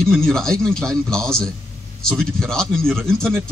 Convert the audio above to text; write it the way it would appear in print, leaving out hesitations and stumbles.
In ihrer eigenen kleinen Blase, so wie die Piraten in ihrer Internet.